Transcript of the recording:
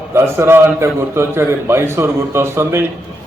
దసరా అంటే గుర్తొచ్చేది మైసూరు గుర్తొస్తుంది.